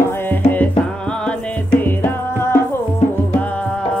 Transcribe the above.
एहसान तेरा होगा।